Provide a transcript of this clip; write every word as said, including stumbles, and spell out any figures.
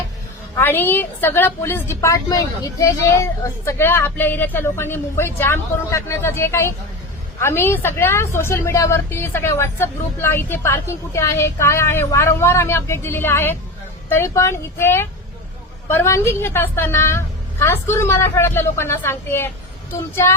आणि सगळं police department इथे जे सगळ्या आपल्या एरियातल्या लोकांनी मुंबई जाम करून टाकण्याचा जे काही आम्ही सगळ्या सोशल मीडियावरती, सगळ्या व्हॉट्सअप ग्रुपला इथे पार्किंग कुठे आहे, काय आहे, वारंवार आम्ही अपडेट दिलेले आहेत. तरी पण इथे परवानगी घेत असताना खास करून मराठवाड्यातल्या लोकांना सांगते, तुमच्या.